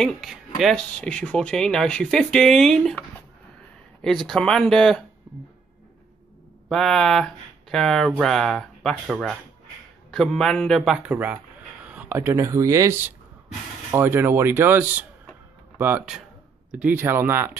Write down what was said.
Think, yes, issue 14. Now issue 15 is Commander Bacara. Commander Bacara. I don't know who he is. I don't know what he does, but the detail on that.